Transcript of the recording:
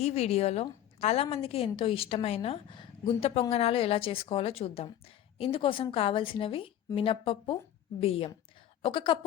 ఈ వీడియోలో చాలామందికి ఎంతో ఇష్టమైన గుంత పొంగనాలు ఎలా చేసుకోవాలో చూద్దాం. ఇందుకోసం కావలసినవి మినప్పప్పు, బియ్యం. ఒక కప్పు.